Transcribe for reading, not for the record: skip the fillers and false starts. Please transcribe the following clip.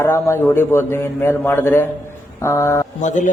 ಆರಾಮಾಗಿ ಹೊಡಿಬೋದು ನೀವು ಇನ್ಮೇಲೆ ಮಾಡಿದ್ರೆ. ಮೊದಲು.